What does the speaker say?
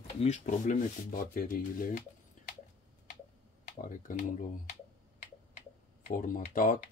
Mici probleme cu bateriile. Pare că nu l-au formatat.